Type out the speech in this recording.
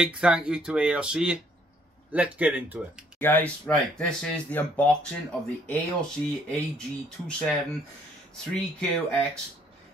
Big thank you to AOC. Let's get into it. Guys, right, this is the unboxing of the AOC AG273QX.